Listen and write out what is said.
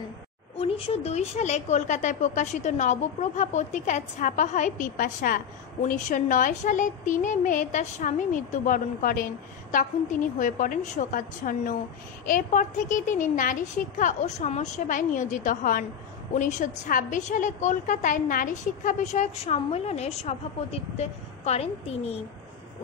1902 সালে কলকাতায় প্রকাশিত নবপ্রভা পত্রিকায় ছাপা হয় পিপাসা। 1909 সালে 3 মে তার স্বামী মৃত্যুবরণ করেন। তখন তিনি হয়ে পড়েন শোকাচ্ছন্ন। এরপর থেকেই তিনি নারী শিক্ষা ও সমাজসেবায় নিয়োজিত হন। 1926 সালে কলকাতায় নারী শিক্ষা বিষয়ক সম্মেলনে সভাপতিত্ব করেন তিনি।